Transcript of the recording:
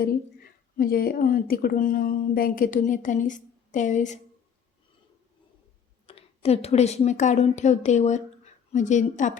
म्हणजे तिकडून बँकेतून येताना त्यावेळेस. तर थोडीशी मी काढून ठेवते वर, म्हणजे.